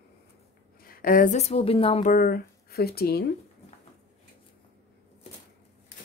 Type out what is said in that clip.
This will be number 15.